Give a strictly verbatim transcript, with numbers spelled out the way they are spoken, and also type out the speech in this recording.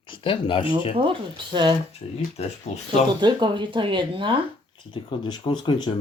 czternaście. No kurczę. Czyli też pusto. To to tylko będzie ta jedna? Czy tylko dyszką skończymy?